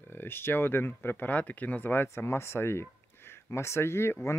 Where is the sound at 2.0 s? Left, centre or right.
Left.